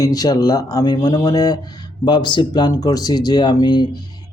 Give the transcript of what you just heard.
ইনশাল্লাহ। আমি মনে মনে ভাবছি, প্ল্যান করছি যে আমি।